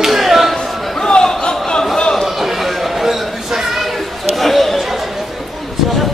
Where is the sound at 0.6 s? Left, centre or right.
Left.